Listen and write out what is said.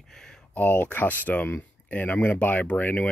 all custom, and I'm going to buy a brand new